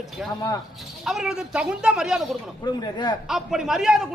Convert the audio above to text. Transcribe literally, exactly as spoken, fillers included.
ஆமா. அவர்களுக்கு தகுந்த மரியாதை கொடுக்கணும். கொடுக்க முடியாது. அப்படி மரியாதை.